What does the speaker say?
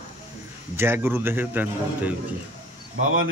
जय गुरुदेव, धन गुरुदेव जी। बाबा।